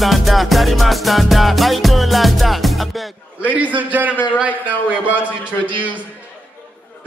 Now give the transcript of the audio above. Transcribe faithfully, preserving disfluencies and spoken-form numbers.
Standard, carry my standard. Why you doing like that? I beg. Ladies and gentlemen, right now we're about to introduce.